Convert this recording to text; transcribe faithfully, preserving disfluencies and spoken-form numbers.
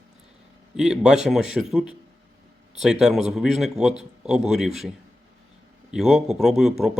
І бачимо, що тут цей термозапобіжник от обгорівший. Його попробую пропаяти.